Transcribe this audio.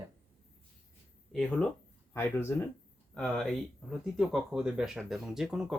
এ হলো হাইড্রোজেনের, এই হলো তৃতীয় কক্ষপথের ব্যাসার্ধ এবং যে কোনো।